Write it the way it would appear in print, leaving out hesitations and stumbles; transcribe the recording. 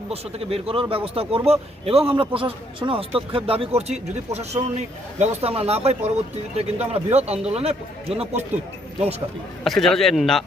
ভারতবর্ষ থেকে বের করার ব্যবস্থা করব এবং আমরা প্রশাসনের হস্তক্ষেপ দাবি করছি। যদি প্রশাসনিক ব্যবস্থা আমরা না পাই, পরবর্তীতে কিন্তু আমরা বৃহৎ আন্দোলনের জন্য প্রস্তুত। নমস্কার। আজকে যারা যে না।